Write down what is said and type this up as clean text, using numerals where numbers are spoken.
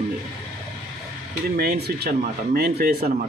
ఇది main switch అనమాట, main face అనమాట.